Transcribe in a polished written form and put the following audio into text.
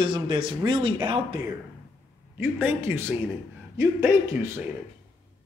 That's really out there. You think you've seen it. You think you've seen it.